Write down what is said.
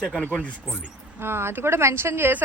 కనుక్కొని చూసుకోండి. అది కూడా మెన్షన్ చేశారు.